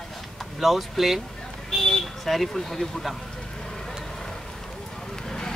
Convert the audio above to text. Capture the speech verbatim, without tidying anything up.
Blouse plain, sari full heavy buta.